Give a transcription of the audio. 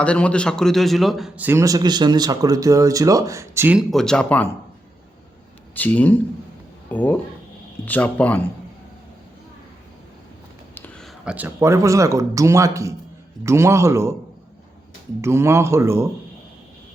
কাদের মধ্যে স্বাক্ষরিত হয়েছিল? শিমোনোসেকি সন্ধি স্বাক্ষরিত হয়েছিল চীন ও জাপান। চীন ও জাপান। আচ্ছা, পরের প্রশ্ন দেখো, ডুমা কি? ডুমা হলো